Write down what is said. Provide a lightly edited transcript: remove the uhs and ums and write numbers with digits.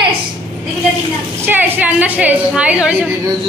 শেষ রান্না শেষ। ভাই ধরেছে।